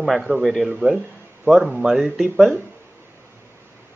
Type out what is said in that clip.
Macro variable for multiple.